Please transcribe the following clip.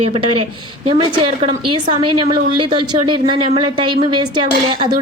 പ്രിയപ്പെട്ടവരെ, നമ്മൾ ചേർക്കണം. ഈ സമയം നമ്മൾ ഉള്ളി തൊലിച്ചുകൊണ്ടിരുന്നാൽ നമ്മളെ ടൈം വേസ്റ്റ് ആകൂലേ. അതുകൊണ്ട്.